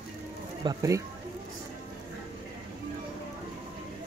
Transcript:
बापरे.